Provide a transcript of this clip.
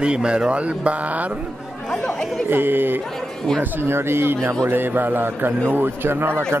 Prima ero al bar e una signorina voleva la cannuccia, no, la